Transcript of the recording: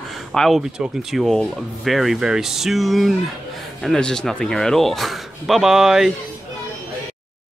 I will be talking to you all very, very soon. And there's just nothing here at all. Bye-bye.